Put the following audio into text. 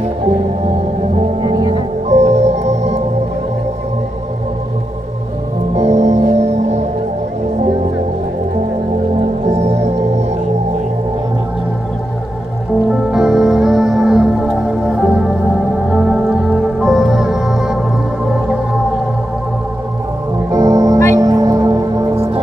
はい。